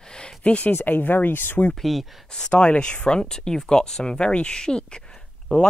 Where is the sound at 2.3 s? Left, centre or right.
Centre.